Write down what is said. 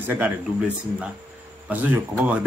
Ces gars de double SIM là. Parce que je comprends pas.